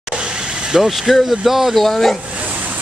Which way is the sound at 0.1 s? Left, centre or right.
Right.